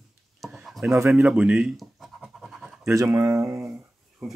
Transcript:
Li na 20 000 aboné. Li la di amoin, fo mi fé